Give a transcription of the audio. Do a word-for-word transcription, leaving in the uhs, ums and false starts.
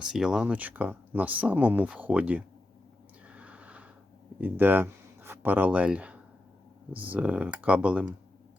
Є ланочка на самому вході. Йде в паралель з кабелем.